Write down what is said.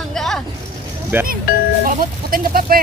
Enggak. Kalau mau putin nggak apa-apa.